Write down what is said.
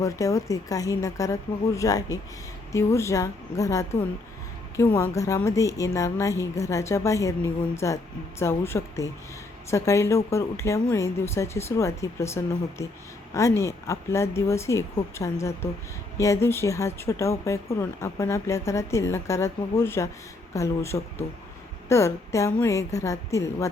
उंबरठ्यावरती काही नकारात्मक ऊर्जा आहे ती ऊर्जा घरातून किंवा घरामध्ये येणार नाही, घराच्या बाहेर निघून जाऊ शकते. सकाळी लवकर उठल्यामुळे दिवसाची सुरुवात ही प्रसन्न होते आणि आपला दिवसही खूप छान जातो. या दिवशी हा छोटा उपाय करून आपण आपल्या घरातील नकारात्मक ऊर्जा घालवू शकतो. तर त्यामुळे घरातील.